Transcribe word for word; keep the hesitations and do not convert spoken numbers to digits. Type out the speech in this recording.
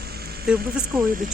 Ти обов'язково.